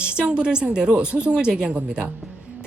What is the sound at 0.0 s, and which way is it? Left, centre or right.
A woman's voice, right.